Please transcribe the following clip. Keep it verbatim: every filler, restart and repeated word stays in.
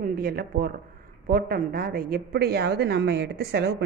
உண்டியலில் போடுறோம். போட்டோம்னா அதை எப்படியாவது நம்ம எடுத்து செலவு.